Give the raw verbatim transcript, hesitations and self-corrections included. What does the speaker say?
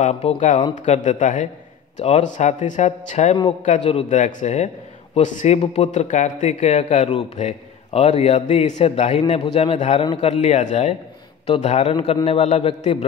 पापों का अंत कर देता है। और साथ ही साथ छह मुख का जो रुद्राक्ष है वो शिव पुत्र कार्तिकेय का रूप है। और यदि इसे दाहिने भुजा में धारण कर लिया जाए तो धारण करने वाला व्यक्ति।